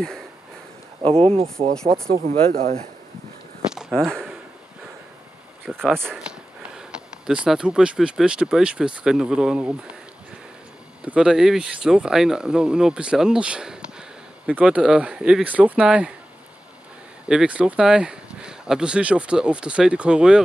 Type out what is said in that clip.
Ein Wurmloch vor, ein Schwarzloch im Weltall. Ja? Ist ja krass. Das Naturbeispiel ist das beste Beispiel, jetzt rennt da wieder einer rum. Da geht ein ewiges Loch ein, noch ein bisschen anders. Da geht ein ewiges Loch rein. Ewiges Loch rein. Aber du siehst auf der Seite keine Röhre.